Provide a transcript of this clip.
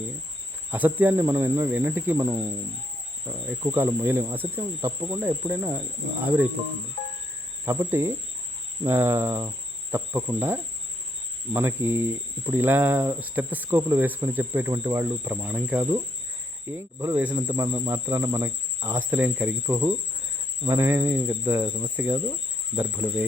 అసత్యాన్ని మనం ఎన్నటికీ మనం ఎక్కువ కాలం మోయలేము. అసత్యం తప్పకుండా ఎప్పుడైనా ఆవిరైపోతుంది. కాబట్టి తప్పకుండా మనకి ఇప్పుడు ఇలా స్టెథోస్కోపులు వేసుకుని చెప్పేటువంటి వాళ్ళు ప్రమాణం కాదు. ఏం దర్భలు వేసినంత మాత్రాన మన ఆస్తులేం కరిగిపోవు, మనమేమి పెద్ద సమస్య కాదు. దర్భలు.